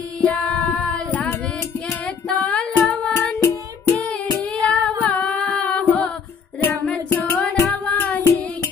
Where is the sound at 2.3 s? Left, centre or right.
Centre.